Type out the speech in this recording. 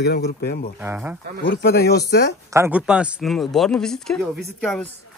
Telegram gruppa ham bor. Gruppadan yozsa, Qani, gruppamiz nima bormi, vizitka? Yo'q, vizitkamiz.